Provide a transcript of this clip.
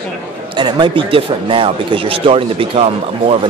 And it might be different now because you're starting to become more of a